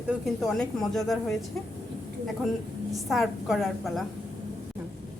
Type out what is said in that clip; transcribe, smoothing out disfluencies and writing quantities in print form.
তো কিন্তু অনেক মজাদার হয়েছে। এখন সার্ভ করার পালা।